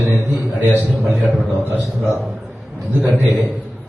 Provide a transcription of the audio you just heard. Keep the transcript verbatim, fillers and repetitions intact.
అనేది అడియాసలో మళ్ళీ అటువంటి అవకాశం రాదు. ఎందుకంటే.